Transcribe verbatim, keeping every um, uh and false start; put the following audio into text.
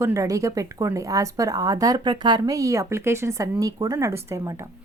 రెడీగా పెట్టుకోండి. As per Aadhaar ప్రకారమే ఈ అప్లికేషన్స్ అన్నీ కూడా నడుస్తాయి అన్నమాట.